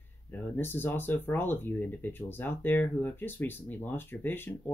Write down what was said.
And this is also for all of you individuals out there who have just recently lost your vision or